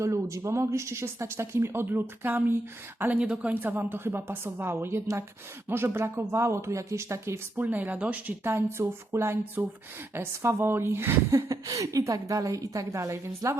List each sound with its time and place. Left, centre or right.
0.0 s speech: right
3.0 s speech: centre; by 7.3 s right
7.5 s speech: right
8.4 s a woman's voice: right